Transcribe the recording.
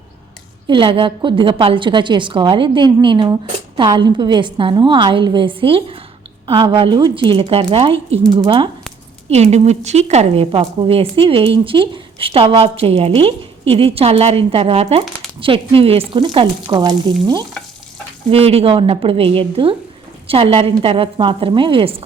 ఇలాగా కొద్దిగా పలుచగా చేసుకోవాలి. దీనికి నేను తాలింపు వేస్తున్నాను. ఆయిల్ వేసి ఆవాలు, జీలకర్ర, ఇంగువ, ఎండుమిర్చి, కరివేపాకు వేసి వేయించి స్టవ్ ఆఫ్ చేయాలి. ఇది చల్లారిన తర్వాత చట్నీ వేసుకుని కలుపుకోవాలి. దీన్ని వేడిగా ఉన్నప్పుడు వేయద్దు, చల్లారిన తర్వాత మాత్రమే వేసుకోవాలి.